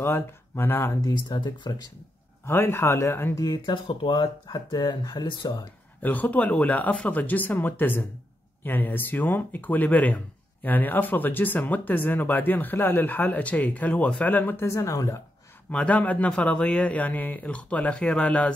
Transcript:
معناها عندي static friction. هاي الحالة عندي ثلاث خطوات حتى نحل السؤال. الخطوة الأولى، أفرض الجسم متزن، يعني assume equilibrium، يعني أفرض الجسم متزن وبعدين خلال الحل أشيك هل هو فعلا متزن أو لا. ما دام عندنا فرضية، يعني الخطوة الأخيرة لازم.